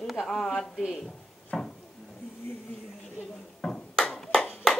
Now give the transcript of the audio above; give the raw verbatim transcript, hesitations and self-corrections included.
ఇంకా అది.